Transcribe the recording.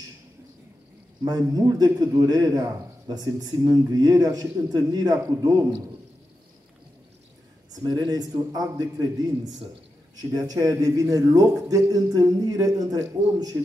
Mai mult decât durerea, dar simțim mângâierea și întâlnirea cu Domnul. Smerenia este un act de credință și de aceea devine loc de întâlnire între om și